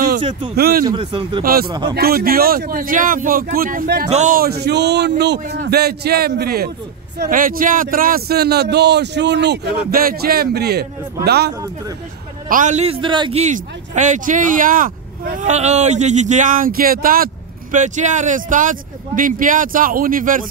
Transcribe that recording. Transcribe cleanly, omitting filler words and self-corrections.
În studio ce a făcut 21 decembrie? Ce a tras în 21 decembrie? Da? Alice Drăghici, ce i-a anchetat pe cei arestați din piața Universității?